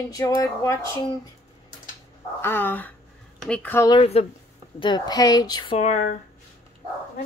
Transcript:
Enjoyed watching me color the page for. Let